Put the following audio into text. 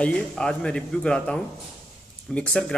आइए आज मैं रिव्यू कराता हूँ मिक्सर।